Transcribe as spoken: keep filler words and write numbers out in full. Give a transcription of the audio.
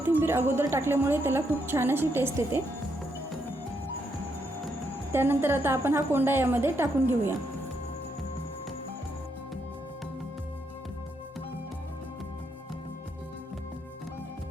कोथिंबीर अगोदर टाकल्यामुळे त्याला खूप छान अशी टेस्ट येते. त्यानंतर आता आपण हा कोंडा यामध्ये टाकून घेऊया.